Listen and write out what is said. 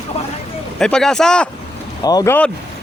May pag-asa! Oh, God!